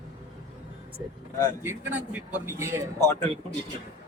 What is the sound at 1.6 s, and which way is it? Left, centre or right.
Speech, centre.